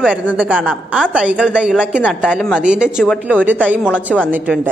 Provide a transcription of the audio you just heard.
വരുന്നത് കാണാം. ആ തൈകൾ ഇതാ ഇളക്കി നട്ടാലും മതി. ഇതിന്റെ ചുവട്ടിൽ ഒരു തൈ മുളച്ച് വന്നിട്ടുണ്ട്.